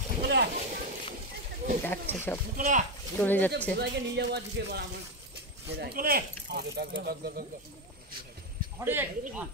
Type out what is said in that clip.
যাচ্ছে সব, চলে যাচ্ছে।